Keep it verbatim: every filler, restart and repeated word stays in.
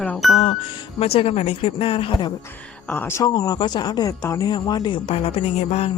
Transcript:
เราก็มาเจอกันใหม่ในคลิปหน้านะคะ เดี๋ยว ช่องของเราก็จะอัปเดตต่อเนื่องว่าดื่มไปแล้วเป็นยังไงบ้าง